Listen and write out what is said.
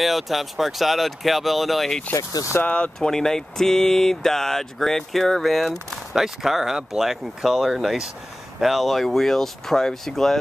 Tom Sparks Auto, DeKalb, Illinois. Hey, check this out. 2019 Dodge Grand Caravan. Nice car, huh? Black in color, nice alloy wheels, privacy glass.